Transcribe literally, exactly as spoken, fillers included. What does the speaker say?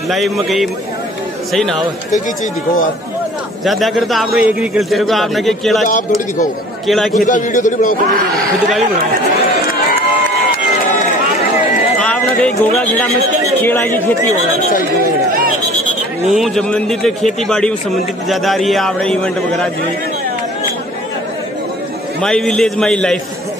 Live में कहीं सही ना हो। कई कई चीज दिखाओ आप। ज्यादा करता आप एग्रीकल्चर को आपने के केला आप थोड़ी दिखाओ, केला खेती वीडियो थोड़ी बनाओ, खुद का भी बनाओ। आपने कहीं गोगा खेड़ा में केला की खेती होगा वो संबंधित खेती बाड़ी में संबंधित ज्यादा आ रही है आपने इवेंट वगैरह जो my village my life.